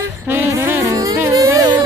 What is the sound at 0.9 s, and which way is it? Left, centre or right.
Music, right.